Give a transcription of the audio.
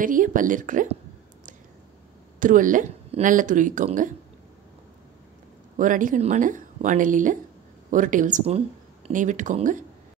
பெரிய பல் இருக்கிற துருவல்ல நல்லா துருவிக்கோங்க. ஒரு அடிகனமான வாணலியில் 1 டேபிள் ஸ்பூன் நெய் விட்டுக்கோங்க.